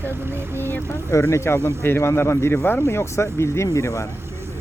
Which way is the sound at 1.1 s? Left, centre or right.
Left.